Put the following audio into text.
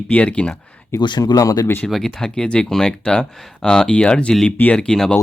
ইয়ার কিনা। এই কোশ্চেনগুলো আমাদের বেশিরভাগই থাকে যে কোনো একটা ইয়ার যে লিপ ইয়ার কিনা বা।